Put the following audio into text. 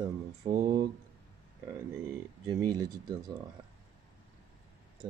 من فوق يعني جميلة جدا صراحة.